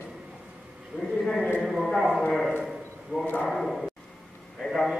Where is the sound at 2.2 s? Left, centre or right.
Centre.